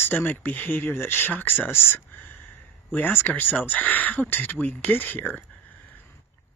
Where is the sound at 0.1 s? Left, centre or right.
Left.